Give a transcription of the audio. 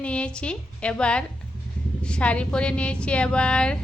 নিয়েছি, এবার শাড়ি পরে নিয়েছি। এবার।